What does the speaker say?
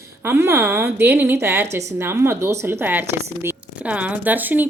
అమ్మ దేనిని తయారు చేసింది? అమ్మ దోశలు తయారు చేసింది. ఇక్కడ దర్శిని.